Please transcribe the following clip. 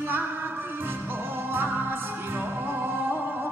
がき人は白。